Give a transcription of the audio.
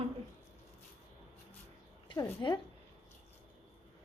Şöyle.